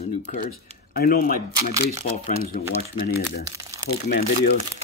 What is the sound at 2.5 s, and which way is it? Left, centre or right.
Speech, left.